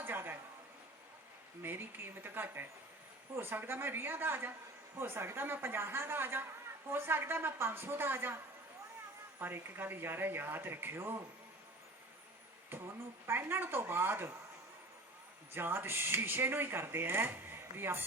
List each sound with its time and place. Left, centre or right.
0.0 s a sound: right
1.6 s a woman's voice: right
9.4 s speech: right
13.2 s speech: right
15.5 s speech: right